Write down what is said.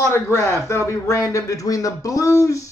Autograph. That'll be random between the Blues.